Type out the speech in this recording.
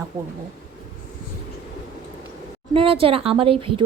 করব। আপনারা যারা আমার এই ভিডিও